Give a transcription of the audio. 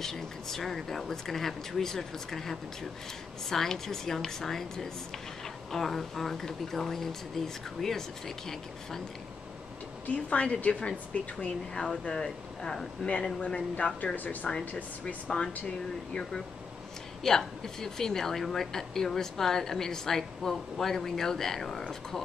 And concern about what's going to happen to research, what's going to happen to scientists, young scientists are going to be going into these careers if they can't get funding. Do you find a difference between how the men and women doctors or scientists respond to your group? Yeah, if you're female, you respond, I mean, it's like, well, why do we know that? Or of course.